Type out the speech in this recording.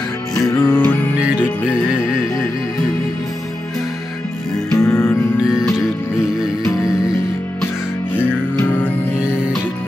You needed me. You needed me. You needed